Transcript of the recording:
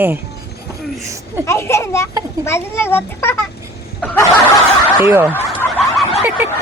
అయిపోయిందా? బదులు. ఇగో.